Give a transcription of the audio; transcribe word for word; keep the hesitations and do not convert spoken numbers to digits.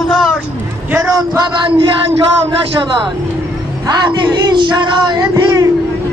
گذاشت که رتبه بندی انجام نشود. تحت هیچ شرایطی.